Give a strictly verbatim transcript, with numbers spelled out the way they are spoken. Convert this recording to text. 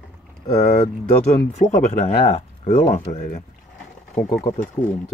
Uh, dat we een vlog hebben gedaan, ja. Heel lang geleden. Vond ik ook altijd cool om te